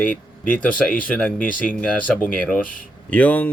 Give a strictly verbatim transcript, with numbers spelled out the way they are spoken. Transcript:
Dito sa issue ng missing uh, sabungeros. Yung